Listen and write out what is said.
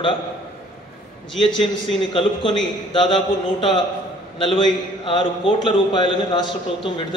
కూడా జిహెచ్ఎంసీని కలుపుకొని దాదాపు 146 కోట్ల రూపాయలని రాష్ట్ర ప్రభుత్వం విడుదల.